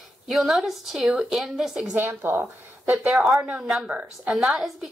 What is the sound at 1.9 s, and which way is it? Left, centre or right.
Speech, right.